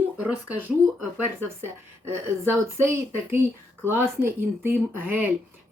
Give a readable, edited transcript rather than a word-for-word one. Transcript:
Розкажу, перш за все, за оцей такий класний інтим-гель.